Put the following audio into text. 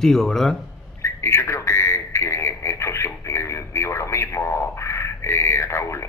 ¿Verdad? Y yo creo que esto siempre digo lo mismo, Raúl.